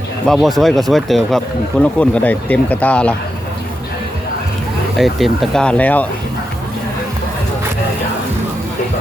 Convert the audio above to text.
ว่าบ่สวยก็สวยเติบครับคนละคนก็ได้เต็มกระตาละ ได้เต็มตะกร้าแล้ว